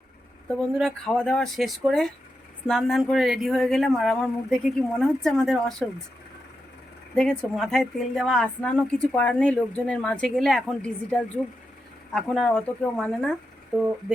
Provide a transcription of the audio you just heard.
তো বন্ধুরা, খাওয়া দাওয়া শেষ করে স্নান ধান করে রেডি হয়ে গেলাম। আর আমার মুখ দেখে কি মনে হচ্ছে আমাদের অসহ্য? দেখেছো, মাথায় তেল দেওয়া, আসনানো কিছু করার নেই। লোকজনের মাঝে গেলে এখন ডিজিটাল যুগ, এখন আর অত কেউ মানে না। তো।